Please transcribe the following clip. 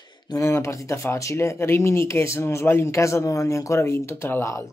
Non è una partita facile. Rimini che, se non sbaglio, in casa non ha neanche ancora vinto, tra l'altro.